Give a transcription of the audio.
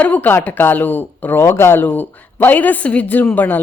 కరువు కాటకాలు, రోగాలు, వైరస్ విజృంభణలు.